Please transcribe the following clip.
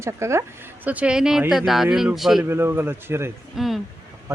చక్కగా. సో చేనేత దాని నుంచి 5,000 రూపాయలు విలువ గల చీర ఇది.